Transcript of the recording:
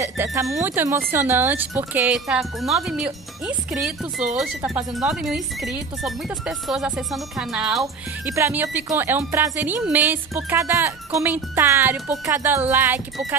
Tá muito emocionante, porque tá com 9 mil inscritos hoje, tá fazendo 9 mil inscritos, são muitas pessoas acessando o canal. E pra mim é um prazer imenso por cada comentário, por cada like, por cada